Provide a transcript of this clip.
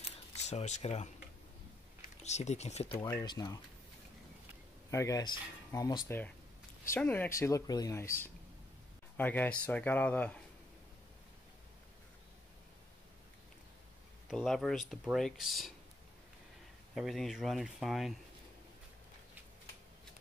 So I just gotta see if they can fit the wires now. Alright guys, almost there. It's starting to actually look really nice. Alright guys, so I got all the levers, the brakes, everything's running fine.